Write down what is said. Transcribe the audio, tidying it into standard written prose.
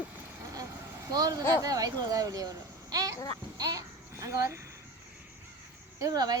சோறு தின்னாதான் வயிற்றுல தான் வெளியே வரும். அங்கே வரு. இருக்கிற.